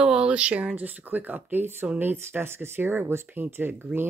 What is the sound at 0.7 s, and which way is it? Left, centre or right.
Speech, right.